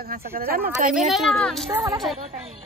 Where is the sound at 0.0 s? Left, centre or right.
Right.